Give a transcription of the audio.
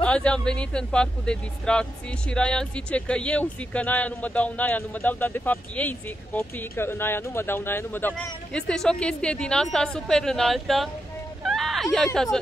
Azi am venit în parcul de distracții și Ryan zice că eu zic că în aia nu mă dau, în aia nu mă dau, dar de fapt ei zic, copiii, că în aia nu mă dau, în aia nu mă dau. Este și o chestie din asta super înaltă. Ia uitați.